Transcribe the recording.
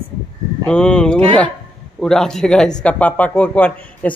उड़ा देगा इसका पापा को एक बार।